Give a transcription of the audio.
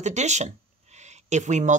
Addition. If we